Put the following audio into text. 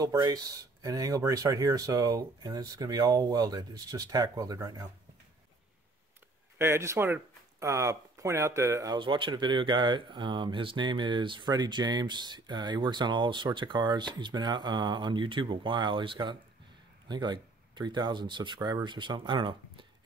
Brace and angle brace right here. So, and it's going to be all welded. It's just tack welded right now. Hey, I just wanted to point out that I was watching a video guy. His name is Freddie James. He works on all sorts of cars. He's been out on YouTube a while. He's got, I think, like 3,000 subscribers or something. I don't know.